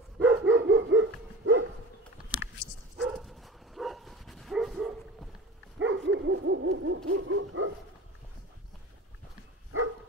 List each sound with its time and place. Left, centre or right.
0.2 s dog: centre
0.6 s dog: right
3.0 s dog: centre
5.8 s dog: right
7.1 s bow-wow: right